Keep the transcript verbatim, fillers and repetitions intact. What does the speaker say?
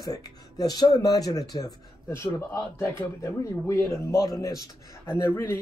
They're so imaginative. They're sort of Art Deco, but they're really weird and modernist, and they're really